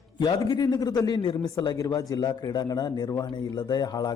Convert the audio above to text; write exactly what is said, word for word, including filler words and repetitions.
ಯಾದಗಿರಿ ನಗರದಲ್ಲಿ ನಿರ್ಮಿಸಲಾಗಿರುವ ಜಿಲ್ಲಾ ಕ್ರೀಡಾಂಗಣ ನಿರ್ವಹಣೆ ಇಲ್ಲದೆ ಹಾಳಾಗ.